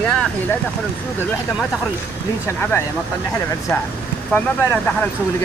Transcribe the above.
يا أخي لا دخلوا السوق، الوحدة ما تخرج ليش العباية ما تطلعها بعد ساعة، فما بالك دخل السوق.